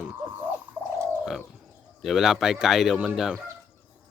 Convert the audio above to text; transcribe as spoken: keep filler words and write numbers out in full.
ครับ เดี๋ยวเวลาไปไกลเดี๋ยวมันจะ